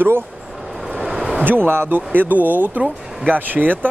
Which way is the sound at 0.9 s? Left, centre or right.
Centre.